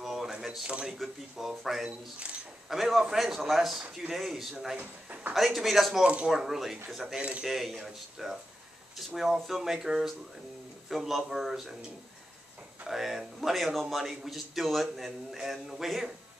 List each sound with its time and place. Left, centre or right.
0.0 s a sound: centre
0.9 s a man's voice: centre
1.9 s speech: right
2.7 s a man's voice: centre
7.2 s speech: right
7.4 s a man's voice: centre
12.8 s a man's voice: centre